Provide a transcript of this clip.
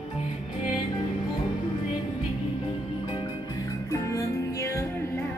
Em cố quên đi, thương nhớ.